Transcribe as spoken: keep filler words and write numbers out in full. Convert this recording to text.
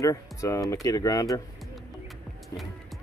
It's a Makita grinder.